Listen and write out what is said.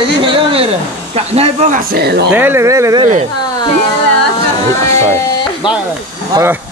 Dije yo, mire. No me ponga celo. Dele, dele, dele. Vale.